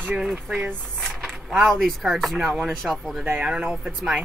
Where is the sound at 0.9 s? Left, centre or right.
Centre.